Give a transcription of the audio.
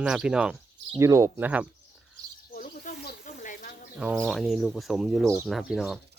นะพี่น้องยุโรปนะครับ โอ้ลูกผสมหมดผสมอะไรมั่งก็ไม่ อ๋ออันนี้ลูกผสมยุโรปนะครับพี่น้อง